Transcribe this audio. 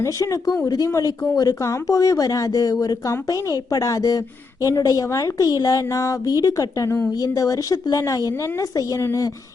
மனுஷனுக்கும் உறுதிமொழிக்கும் ஒரு காம்போவே வராது, ஒரு கம்பைன் ஏற்படாது. என்னுடைய வாழ்க்கையில் நான் வீடு கட்டணும், இந்த வருஷத்தில் நான் என்னென்ன செய்யணும்னு.